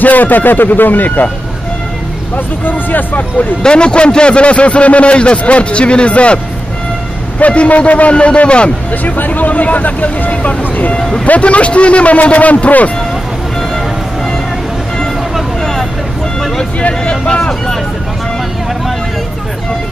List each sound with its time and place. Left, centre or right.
0.0 s speech: left
2.3 s speech: left
3.6 s a man's voice: left
9.0 s speech: left
11.0 s speech: centre
11.2 s speech: left
15.6 s vehicle: centre
16.8 s vehicle: left